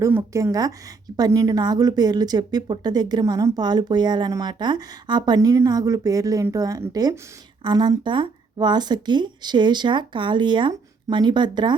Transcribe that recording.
ముఖ్యంగా 12 నాగుల పేర్లు చెప్పి పుట్ట దగ్గర మనం పాలు పోయాలన్నమాట. ఆ 12 నాగుల పేర్లు ఏంటో అంటే అనంత, వాసుకి, శేష, కాళీయ, మణిభద్ర.